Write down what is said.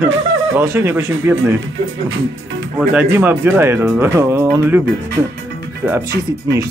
Волшебник очень бедный. Вот, а Дима обдирает, он любит обчистить нищ.